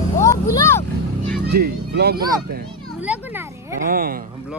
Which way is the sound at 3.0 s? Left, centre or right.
Centre.